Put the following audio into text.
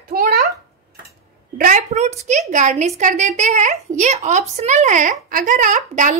थोड़ा dry fruits की garnish कर देते हैं। ये ऑप्शनल है, अगर आप डालना।